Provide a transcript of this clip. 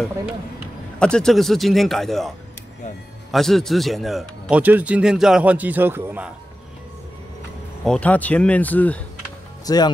啊，这个是今天改的哦，还是之前的？哦，就是今天在换机车壳嘛。哦，它前面是这样。